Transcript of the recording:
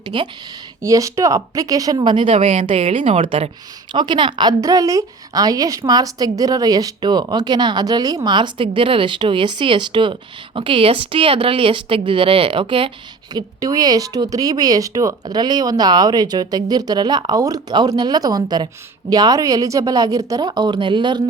ಎಷ್ಟು ಅಪ್ಲಿಕೇಶನ್ ಬಂದಿದ್ದಾವೆ ಅಂತ ಹೇಳಿ ನೋಡ್ತಾರೆ, ಓಕೆನಾ? ಅದರಲ್ಲಿ ಹೈಯೆಸ್ಟ್ ಮಾರ್ಕ್ಸ್ ತೆಗ್ದಿರೋರು ಎಷ್ಟು, ಓಕೆನಾ? ಅದರಲ್ಲಿ ಮಾರ್ಕ್ಸ್ ತೆಗ್ದಿರೋರು ಎಷ್ಟು, SC ಎಷ್ಟು, ಓಕೆ, ST ಅದರಲ್ಲಿ ಎಷ್ಟು ತೆಗ್ದಿದ್ದಾರೆ, ಓಕೆ, 2A ಎಷ್ಟು, 3B ಎಷ್ಟು, ಅದರಲ್ಲಿ ಒಂದು ಆವ್ರೇಜು ತೆಗ್ದಿರ್ತಾರಲ್ಲ, ಅವ್ರನ್ನೆಲ್ಲ ತೊಗೊತಾರೆ. ಯಾರು ಎಲಿಜಿಬಲ್ ಆಗಿರ್ತಾರೋ ಅವ್ರನ್ನೆಲ್ಲರನ್ನೂ.